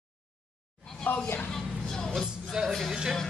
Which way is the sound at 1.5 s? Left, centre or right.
Centre.